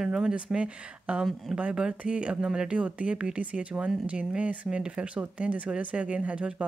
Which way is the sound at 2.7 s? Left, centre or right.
Right.